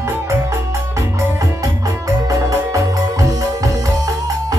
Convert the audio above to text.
(no speech)